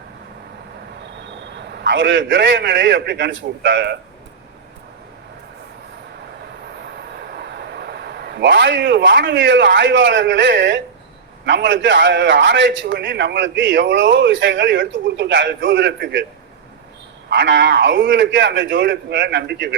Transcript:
அவரு கிரக நிலையை எப்படி கணிச்சு கொடுத்தாங்க? வானவியல் ஆய்வாளர்களே நம்மளுக்கு ஆராய்ச்சி பண்ணி நம்மளுக்கு எவ்வளவோ விஷயங்கள் எடுத்து கொடுத்துருக்காங்க ஜோதிடத்துக்கு. ஆனா அவங்களுக்கே அந்த ஜோதிடத்து மேல நம்பிக்கை கிடையாது.